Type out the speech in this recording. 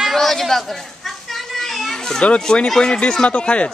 રોજ બકરો. તો દરરોજ કોઈની કોઈની ડીશમાં તો ખાય જ.